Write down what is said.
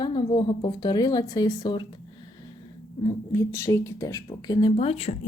Нового, повторила цей сорт. Ну, від шийки теж поки не бачу.